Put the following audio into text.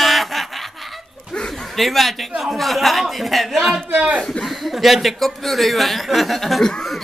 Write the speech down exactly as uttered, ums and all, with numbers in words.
Dejme, já tě kopnu, já tě kopnu, Dejme.